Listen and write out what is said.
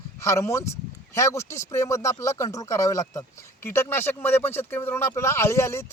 Hormones ह्या गोष्टी स्प्रेमधनं आपल्याला कंट्रोल करावे लागतात. कीटकनाशकमध्ये पण शेतकरी मित्रांनो, आपल्याला आळी आली.